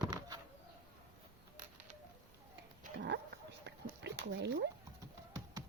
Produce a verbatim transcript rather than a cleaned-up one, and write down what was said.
Так, ось так ми приклеїли.